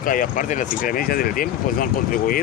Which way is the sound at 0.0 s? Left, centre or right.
Left.